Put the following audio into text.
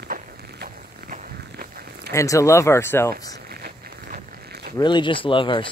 And to love ourselves. Really just love ourselves.